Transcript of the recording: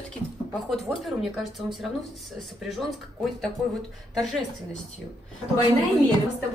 Все-таки поход в оперу, мне кажется, он все равно сопряжен с какой-то такой вот торжественностью. «Война и мир».